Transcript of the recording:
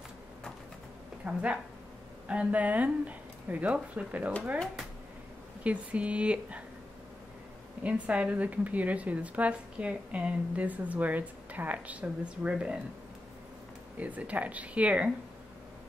It comes out. And then, here we go, flip it over. You can see the inside of the computer through this plastic here, and this is where it's attached. So this ribbon is attached here.